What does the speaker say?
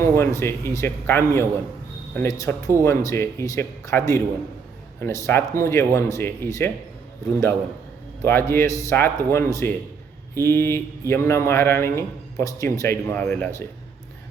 One છે એ છે કામ્ય one અને છઠ્ઠું વન છે એ છે ખાદીર વન અને સાતમું જે વન છે એ છે વૃંદાવન. તો આ જે 7 વન છે એ યમુના મહારાણીની પશ્ચિમ સાઈડમાં આવેલા છે.